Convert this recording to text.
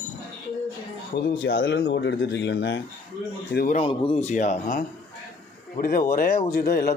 புது ஊசி. அதுலேருந்து போட்டு எடுத்துகிட்டு இருக்கீங்களே. இது பூரா உங்களுக்கு புது ஊசியா? ஆ, இப்படி தான் ஒரே ஊசி தான் எல்லா.